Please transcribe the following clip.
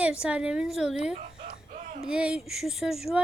Efsanemiz oluyor. Bir de şu Surge var.